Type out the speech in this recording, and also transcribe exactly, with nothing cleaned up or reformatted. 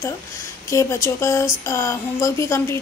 था कि बच्चों का होमवर्क भी कंप्लीट।